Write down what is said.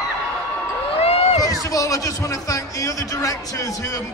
First of all, I just want to thank the other directors who have